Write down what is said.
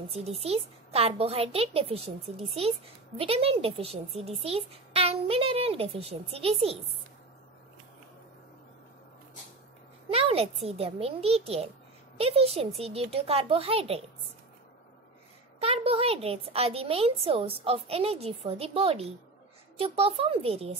Disease, carbohydrate deficiency disease, vitamin deficiency disease, and mineral deficiency disease. Now let's see them in detail. Deficiency due to carbohydrates. Carbohydrates are the main source of energy for the body. To perform various